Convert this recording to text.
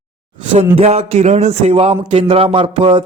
संध्या किरण सेवा केंद्रामार्फत.